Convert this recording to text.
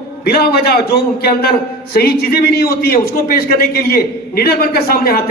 बिला वजह जो उनके अंदर सही चीजें भी नहीं होती है उसको पेश करने के लिए निडर बनकर सामने आते।